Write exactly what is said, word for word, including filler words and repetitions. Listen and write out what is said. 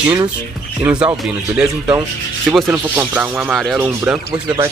E nos albinos, beleza? Então, se você não for comprar um amarelo ou um branco, você vai